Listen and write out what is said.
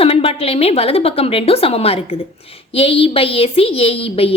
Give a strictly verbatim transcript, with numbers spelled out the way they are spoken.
சமன்பாட்டிலையுமே வலது பக்கம் ரெண்டும் சமமாக இருக்குது. A E by A C, A E by.